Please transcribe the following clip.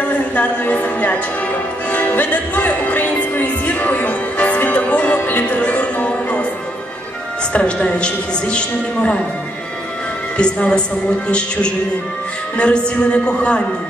Легендарною землячкою, видатною українською зіркою світового літературного простору. Страждаючи фізично і морально, пізнала самотність чужини, нерозділене кохання.